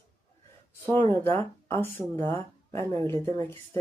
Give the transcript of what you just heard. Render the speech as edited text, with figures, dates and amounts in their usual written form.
Sonra da aslında ben öyle demek istemedim.